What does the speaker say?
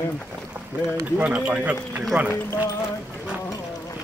Εικόνα, Παναγιώτη, εικόνα.